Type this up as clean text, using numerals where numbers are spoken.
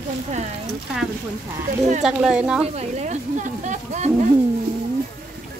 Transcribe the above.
คนขาย ป้าเป็นคนขาย ดีจังเลยเนาะ ไม่ไหวแล้ว อื้อหือ